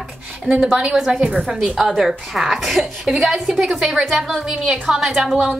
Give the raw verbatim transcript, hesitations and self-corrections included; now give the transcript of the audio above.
And then the bunny was my favorite from the other pack. If you guys can pick a favorite, definitely leave me a comment down below.